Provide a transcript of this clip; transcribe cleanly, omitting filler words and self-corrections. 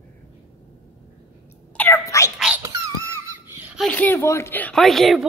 And her bite me. I can't walk. I can't walk.